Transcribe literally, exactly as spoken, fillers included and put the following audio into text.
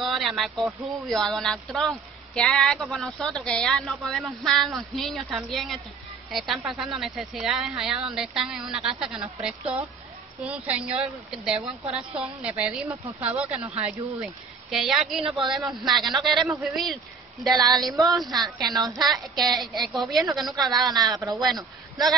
A Marco Rubio, a Donald Trump, que haga algo por nosotros, que ya no podemos más, los niños también est- están pasando necesidades allá donde están en una casa que nos prestó un señor de buen corazón. Le pedimos por favor que nos ayuden, que ya aquí no podemos más, que no queremos vivir de la limosna que nos da, que el gobierno que nunca daba nada, pero bueno, no.